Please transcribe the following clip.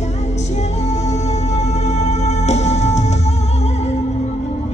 感觉。